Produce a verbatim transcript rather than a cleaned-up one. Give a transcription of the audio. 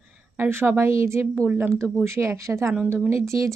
আর সবাই এই যে বললাম তো বসে একসাথে আনন্দ মনে যে।